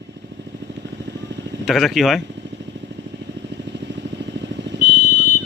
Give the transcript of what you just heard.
দেখা যাক কী হয়।